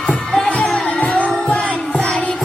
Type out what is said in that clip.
राजा मला नऊवारी साडी.